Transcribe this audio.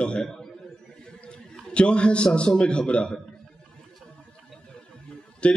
है, क्यों है सांसों में घबराहट? तेरी।